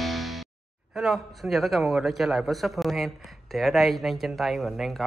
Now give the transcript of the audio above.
Hello, xin chào tất cả mọi người đã trở lại với Shop Hand. Thì ở đây đang trên tay mình đang có.